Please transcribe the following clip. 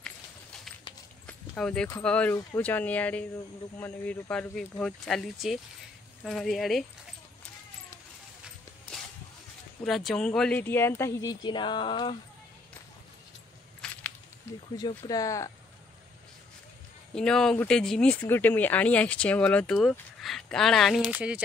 ଆଉ ଦେଖ, ରୁପୁଛନ୍ ଇଆଡ଼େ ଲୋକମାନେ ବି, ରୁପା ରୁପି ବହୁତ ଚାଲିଛେ ଆମର ଇଆଡ଼େ। ପୁରା ଜଙ୍ଗଲ ଏରିଆ ଏନ୍ତା ହେଇଯାଇଛେ ନା, ଦେଖୁଛ ପୁରା। ଇନ ଗୁଟେ ଜିନିଷ୍ ଗୁଟେ ମୁଇଁ ଆଣି ଆସିଛେଁ ବଲ ତ, କାଣା ଆଣି ଆସିଛେଁ ଯେ।